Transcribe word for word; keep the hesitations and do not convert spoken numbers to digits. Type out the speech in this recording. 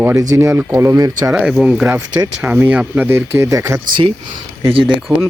Original কলমের চারা এবং গ্রাফটেড। আমি আপনাদেরকে দেখাচ্ছি, এই যে দেখুন।